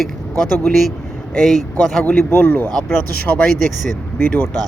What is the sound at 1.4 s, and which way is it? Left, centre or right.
Speech, centre.